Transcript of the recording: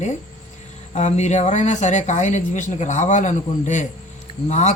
మీరు ఎవరైనా సరే కాయిన్ ఎగ్జిబిషన్కి రావాలనుకుంటే నాకు.